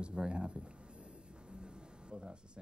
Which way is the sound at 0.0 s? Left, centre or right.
Right.